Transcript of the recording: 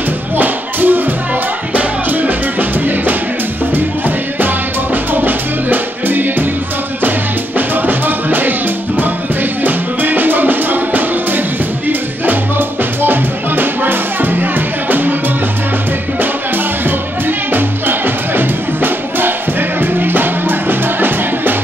Spark, who's gonna start to break the trend and bring some creativity? People say it's dying, but the culture's still live. And me and people self-temptation. It's up to us, the nation, to bust the faces of anyone who tries to put us station. Even still, though, it's always the underground. And we have booming on the sound and make you wonder how the hell do people lose track. I tell you, it's a simple fact. They can make you track with the satisfaction.